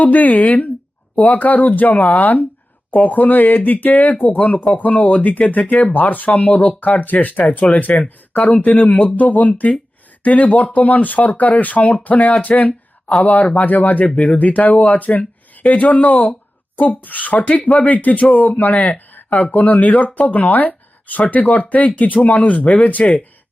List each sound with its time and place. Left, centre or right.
0.0 s speech: left